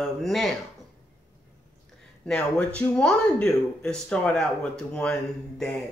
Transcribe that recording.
Now, what you want to do is start out with the one that